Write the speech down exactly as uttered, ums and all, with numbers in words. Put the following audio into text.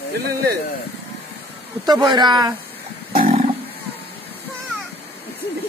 குத்த போயிரா.